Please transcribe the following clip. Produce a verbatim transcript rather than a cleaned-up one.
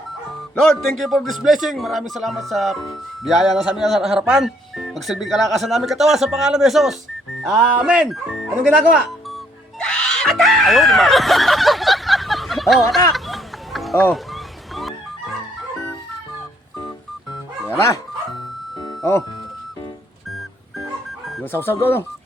Lord, thank you for this blessing. Maraming salamat sa biyaya na sa aming harapan. Magsilbing kalakasan namin katawan sa pangalan ni Jesus. Amen! Anong ginagawa? Atak! Ayaw, di ba? Oh, atak! Oh. Yan na. Oh. Yung sawsaw doon, oh.